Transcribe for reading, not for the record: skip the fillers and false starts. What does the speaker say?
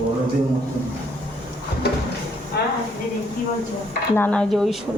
না না, যে ওই।